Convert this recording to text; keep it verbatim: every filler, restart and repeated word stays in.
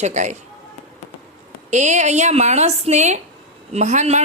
શકાય. એ અહીંયા માણસને મહાન માણસ.